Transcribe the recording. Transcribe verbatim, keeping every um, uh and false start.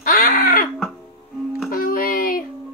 Ah! Run away!